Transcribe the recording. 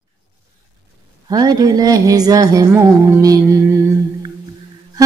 हर लहज़ा है मोमिन।